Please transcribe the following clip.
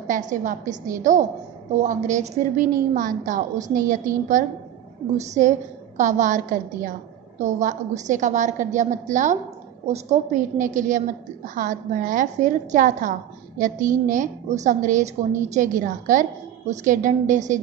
पैसे वापस दे दो। तो वो अंग्रेज फिर भी नहीं मानता। उसने यतीन पर गुस्से का वार कर दिया। तो गुस्से का वार कर दिया मतलब उसको पीटने के लिए हाथ बढ़ाया। फिर क्या था, यतीन ने उस अंग्रेज को नीचे गिराकर उसके डंडे से।